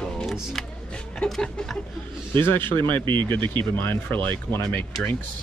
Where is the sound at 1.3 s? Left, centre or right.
Centre.